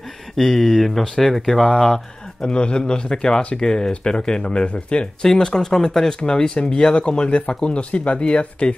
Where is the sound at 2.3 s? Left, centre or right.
Left.